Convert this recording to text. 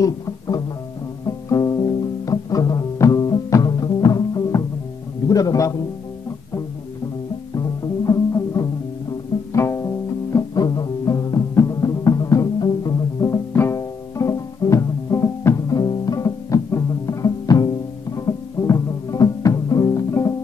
Dugu dɔ bɛ Bakunu.